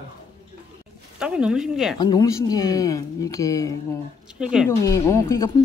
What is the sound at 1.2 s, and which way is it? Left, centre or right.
Speech, centre.